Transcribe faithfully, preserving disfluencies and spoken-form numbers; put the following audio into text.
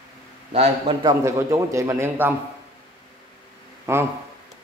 Đây, bên trong thì cô chú anh chị mình yên tâm không?